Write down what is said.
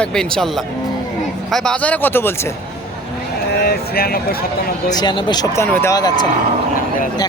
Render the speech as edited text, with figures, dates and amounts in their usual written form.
থাকবে ইনশাল্লাহ। ভাই, বাজারে কত বলছে? 96, 97। 96, 97 দেওয়া যাচ্ছে না।